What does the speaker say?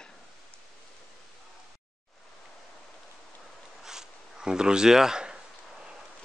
Друзья.